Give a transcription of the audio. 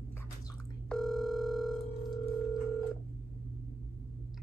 Come this with me.